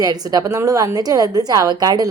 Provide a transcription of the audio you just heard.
വിചാരിച്ചിട്ട്. അപ്പോൾ നമ്മൾ വന്നിട്ടുള്ളത് ചാവക്കാടുള്ള